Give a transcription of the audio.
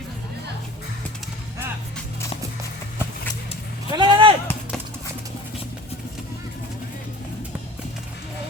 Lên lên lên.